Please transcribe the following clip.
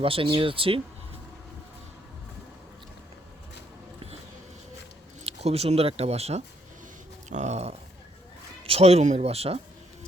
বাসায় নিয়ে যাচ্ছি। খুবই সুন্দর একটা বাসা, 6 রুমের বাসা।